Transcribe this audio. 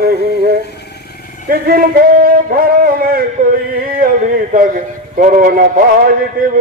नहीं है कि जिनके घरों में कोई अभी तक कोरोना पॉजिटिव।